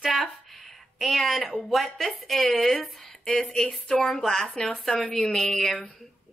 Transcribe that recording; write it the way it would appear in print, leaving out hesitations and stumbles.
Stuff. And what this is, is a storm glass. Now, some of you may have